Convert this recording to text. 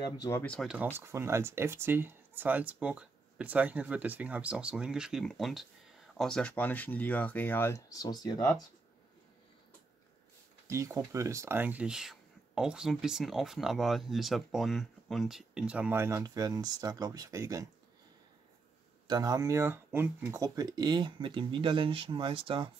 So habe ich es heute rausgefunden, als FC Salzburg bezeichnet wird. Deswegen habe ich es auch so hingeschrieben. Und aus der spanischen Liga Real Sociedad. Die Gruppe ist eigentlich auch so ein bisschen offen, aber Lissabon und Inter Mailand werden es da, glaube ich, regeln. Dann haben wir unten Gruppe E mit dem niederländischen Meister.